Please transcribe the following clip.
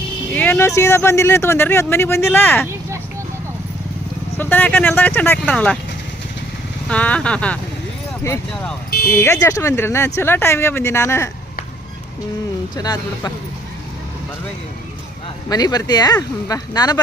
ಏನು ಸೀದಾ ಬಂದಿಲ್ಲ ತಗೊಂಡಿರಿ, ಇವತ್ತು ಮನೆಗೆ ಬಂದಿಲ್ಲ. ಸುಲ್ತಾನ ಯಾಕ ನೆಲದಾಗ ಚೆಂಡ ಹಾಕ್ಬಿಟ್ಟಾನಲ್ಲ. ಹಾಂ ಹಾಂ ಹಾಂ ಈಗ ಜಸ್ಟ್ ಬಂದಿರನ? ಚಲೋ ಟೈಮ್ಗೆ ಬಂದಿ ನಾನು. ಚಲೋ ಆತ್ ಬಿಡಪ್ಪ. ಮನೆಗೆ ಬರ್ತೀಯಾ? ಬಾ, ನಾನು.